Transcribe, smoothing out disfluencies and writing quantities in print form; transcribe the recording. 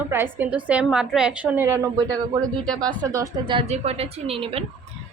Price কিন্তু same, মাত্র 199 টাকা করে। দুইটা, পাঁচটা, 10টা, যার যে কয়টা নিয়ে নেবেন।